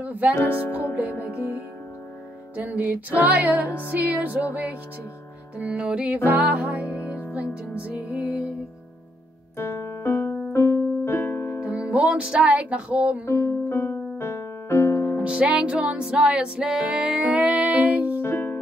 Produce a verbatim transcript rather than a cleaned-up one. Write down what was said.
Wenn es Probleme gibt. Denn die Treue ist hier so wichtig, denn nur die Wahrheit bringt den Sieg. Der Mond steigt nach oben und schenkt uns neues Licht.